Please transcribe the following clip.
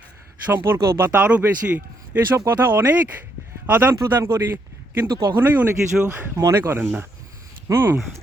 সম্পর্ক বা তারও বেশি। এসব কথা অনেক আদান প্রদান করি, কিন্তু কখনোই উনি কিছু মনে করেন না।